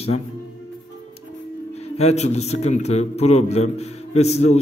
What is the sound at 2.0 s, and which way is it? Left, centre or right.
A man's voice, left.